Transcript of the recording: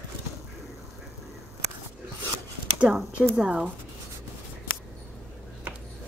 Don't you, Zoe?